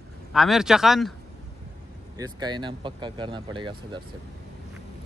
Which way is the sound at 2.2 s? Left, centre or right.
Centre.